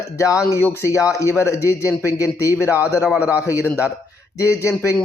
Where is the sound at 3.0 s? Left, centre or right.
Centre.